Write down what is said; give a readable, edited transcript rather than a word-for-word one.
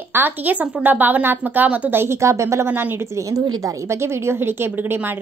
ಆಕೆಗೆ ಸಂಪೂರ್ಣ ಭಾವನಾತ್ಮಕ ಮತ್ತು ದೈಹಿಕ ಬೆಂಬಲವನ್ನ ನೀಡುತ್ತಿದೆ ಎಂದು ಹೇಳಿದ್ದಾರೆ. ಈ ಬಗ್ಗೆ ವಿಡಿಯೋ ಹೇಳಿಕೆ ಬಿಡುಗಡೆ.